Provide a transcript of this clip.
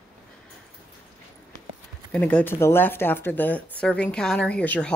Going to go to the left after the serving counter. Here's your